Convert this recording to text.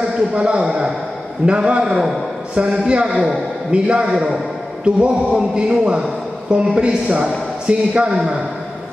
Tu palabra. Navarro, Santiago, Milagro, tu voz continúa, con prisa, sin calma.